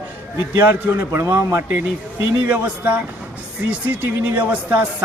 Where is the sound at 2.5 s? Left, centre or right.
Right.